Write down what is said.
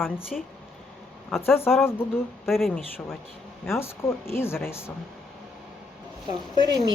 А це зараз буду перемішувати м'яско із рисом. Так, перемішую.